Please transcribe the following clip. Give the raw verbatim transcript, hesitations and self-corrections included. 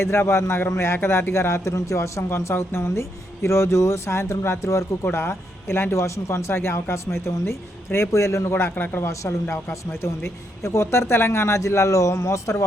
హైదరాబాద్ నగరంలో ఏకధాటిగా రాత్రి నుంచి వర్షం కొనసాగుతూనే ఉంది. ఈరోజు సాయంత్రం రాత్రి వరకు కూడా ఇలాంటి వర్షం కొనసాగే అవకాశం అయితే ఉంది. రేపు ఎల్లుండి కూడా అక్కడక్కడ వర్షాలు ఉండే అవకాశం అయితే ఉంది. ఇక ఉత్తర తెలంగాణ జిల్లాలో మోస్తరు.